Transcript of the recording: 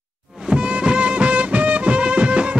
(no speech)